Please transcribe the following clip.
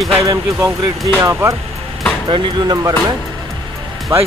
5 mm की concrete थी यहाँ पर 22 नंबर में।